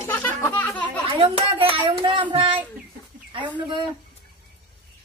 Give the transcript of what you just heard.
आयंनो दे, आयंनो, ओमफ्राय आयंनोबो।